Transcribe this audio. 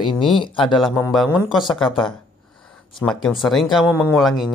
Ini adalah membangun kosakata. Semakin sering kamu mengulanginya,